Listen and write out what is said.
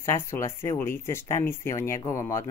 Sasula sve u lice šta misli o njegovom odnosu.